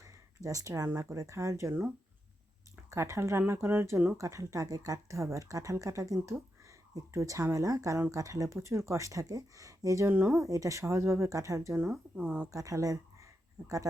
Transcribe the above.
Just রান্না করে খাওয়ার জন্য। কাঁঠাল রান্না করার জন্য কাঁঠালটা আগে কাটতে হবে, আর কাঁঠাল কাটা কিন্তু একটু ঝামেলা, কারণ কাঁঠালে প্রচুর কষ থাকে। এই জন্য এটা সহজভাবে কাটার জন্য কাঁঠালের কাটা।